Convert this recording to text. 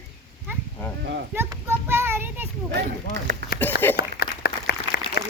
Lokgopal Hari Deshmukh.